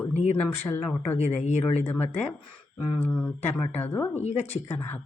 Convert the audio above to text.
ನೀರಿನಂಶ ಎಲ್ಲ ಹೊಟ್ಟೋಗಿದೆ ಈರುಳ್ಳಿದು ಮತ್ತು ಟೊಮೆಟೊದು. ಈಗ ಚಿಕನ್.